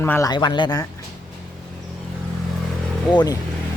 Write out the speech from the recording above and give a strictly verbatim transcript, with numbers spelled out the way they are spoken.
มาหลายวันแล้วนะ โอ้นี่